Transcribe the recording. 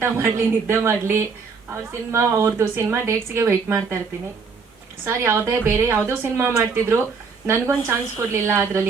ಮಾಡಲಿ, ನಿದ್ದೆ ಮಾಡಲಿ, ಅವ್ರ ಸಿನಿಮಾ, ಅವ್ರದ್ದು ಸಿನಿಮಾ ಡೇಟ್ಸ್ಗೆ ವೆಯ್ಟ್ ಮಾಡ್ತಾ ಇರ್ತೀನಿ. ಸರ್ ಯಾವುದೇ ಬೇರೆ ಯಾವುದೋ ಸಿನಿಮಾ ಮಾಡ್ತಿದ್ರು, ನನಗೊಂದು ಚಾನ್ಸ್ ಕೊಡಲಿಲ್ಲ ಅದರಲ್ಲಿ.